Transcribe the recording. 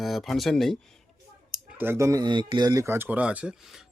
Function নেই, তো একদম ক্লিয়ারলি কাজ করা আছে।